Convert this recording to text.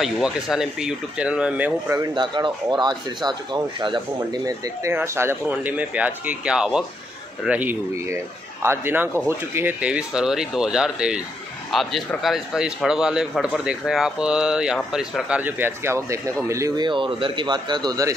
युवा किसान MP YouTube channel में मैं हूं प्रवीण धाकड़ और आज फिर से आ चुका हूं शाजापुर मंडी में। देखते हैं आज शाजापुर मंडी में प्याज की क्या आवक रही हुई है। आज दिनांक हो चुकी है 23 फरवरी 2023। आप जिस प्रकार इस पर इस फड़ वाले फड़ पर देख रहे हैं, आप यहाँ पर इस प्रकार जो प्याज की आवक देखने को मिली हुई है। और उधर की बात करें तो उधर।